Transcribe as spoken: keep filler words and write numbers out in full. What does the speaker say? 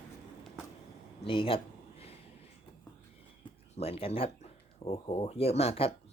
นี่ครับ เหมือนกันครับ โอ้โห เยอะมากครับ